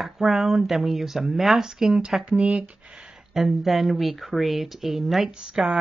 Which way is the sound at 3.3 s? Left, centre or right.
Centre.